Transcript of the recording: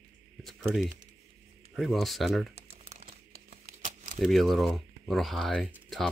It's pretty well centered. Maybe a little high top.